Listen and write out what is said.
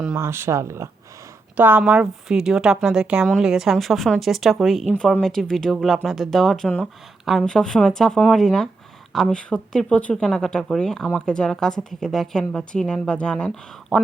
মাশাআল্লাহ। তো আমার ভিডিওটা আপনাদের কেমন লেগেছে? আমি সবসময় চেষ্টা করি ইনফরমেটিভ ভিডিওগুলো আপনাদের দেওয়ার জন্য। আর আমি সবসময় চাপা মারি না, আমি সত্যি প্রচুর কেনাকাটা করি। আমাকে যারা কাছে থেকে দেখেন বা চিনেন বা জানেন, অনেক।